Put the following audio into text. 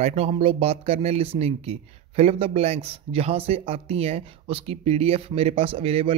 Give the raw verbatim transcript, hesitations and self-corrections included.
Right now हम लोग बात करने लिसनिंग की। Fill up the blanks जहाँ से आती हैं उसकी P D F मेरे पास अवेलेबल।